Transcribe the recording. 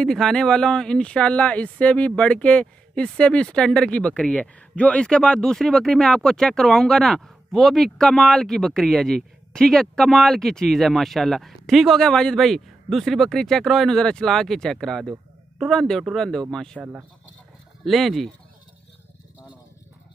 दिखाने वाला हूँ इंशाल्लाह, इससे भी बढ़ के, इससे भी स्टैंडर्ड की बकरी है। जो इसके बाद दूसरी बकरी मैं आपको चेक करवाऊंगा ना, वो भी कमाल की बकरी है जी, ठीक है, कमाल की चीज़ है माशाल्लाह। ठीक हो गया वाजिद भाई, दूसरी बकरी चेक कराओ, इन्हें ज़रा चला के चेक करा दो, टुरन दो, टुरन दो माशाल्लाह। लें जी।